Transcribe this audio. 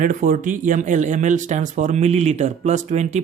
140 ml, ml stands for milliliter, plus 20.